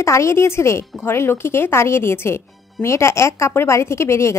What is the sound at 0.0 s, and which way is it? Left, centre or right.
Speech, left.